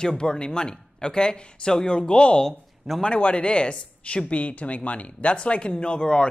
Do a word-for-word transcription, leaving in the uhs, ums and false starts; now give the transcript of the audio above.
You're burning money, okay? So your goal, no matter what it is, should be to make money. That's like an overarching